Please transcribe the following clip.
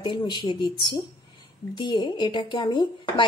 তেল মিশিয়ে দিচ্ছি। দিয়ে এটাকে আমি